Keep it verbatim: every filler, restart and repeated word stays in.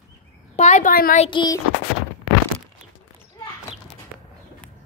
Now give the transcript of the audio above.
Bye-bye, Mikey.